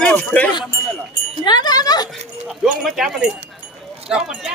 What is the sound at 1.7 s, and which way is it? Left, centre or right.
Speech, left.